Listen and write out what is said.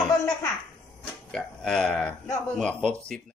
เบิ่งนะคะ ก็ เมื่อครบ 10